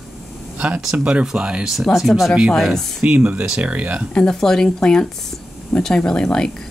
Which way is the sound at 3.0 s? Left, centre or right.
Right.